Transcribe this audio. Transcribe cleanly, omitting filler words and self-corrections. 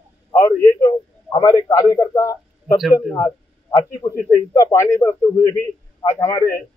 और ये जो हमारे कार्यकर्ता सब जन आज अच्छी खुशी से इतना पानी बरसते हुए भी आज हमारे।